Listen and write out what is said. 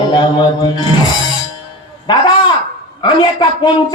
দাদা, আমি একটা।